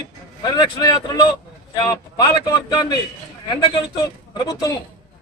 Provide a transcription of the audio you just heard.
పరిరక్షణ యాత్రలో పాలక వర్గాన్ని ఎండగడుతూ ప్రభుత్వం.